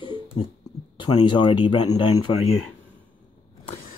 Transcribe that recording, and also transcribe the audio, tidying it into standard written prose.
The 20's already written down for you.